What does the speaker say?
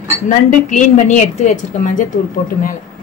நண்டு க்ளீன் பண்ணி எடுத்து வச்சுருக்க மஞ்சத்தூள் போட்டு மேலே.